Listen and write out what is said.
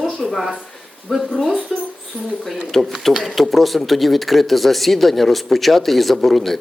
Прошу вас, ви просто слухаєте. То просимо тоді відкрити засідання, розпочати і заборонити.